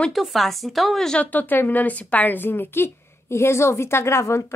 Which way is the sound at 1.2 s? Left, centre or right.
Left.